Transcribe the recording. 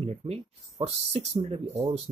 Minute में, और 6 minute अभी और उसने।